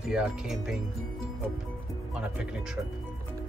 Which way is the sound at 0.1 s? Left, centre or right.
Centre.